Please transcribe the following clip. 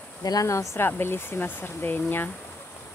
Della nostra bellissima Sardegna.